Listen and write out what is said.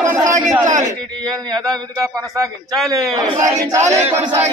కొనసాగించాలి. ఐటీడీఏని యథావిధిగా కొనసాగించాలి. కొనసాగించాలి.